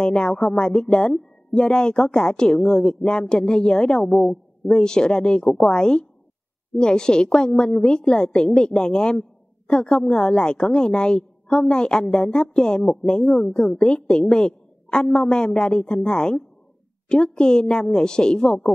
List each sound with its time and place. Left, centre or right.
0.0 s a woman's voice: centre